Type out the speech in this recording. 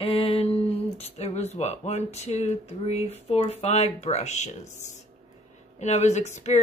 And there was what, 1, 2, 3, 4, 5 brushes. And I was